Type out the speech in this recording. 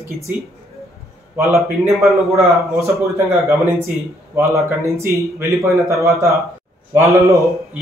ఇచ్చి వాళ్ళ పిన్ నెంబర్ను కూడా మోసపూరితంగా గమనించి వాళ్ళు అక్కడి నుంచి వెళ్ళిపోయిన తర్వాత వాళ్ళలో.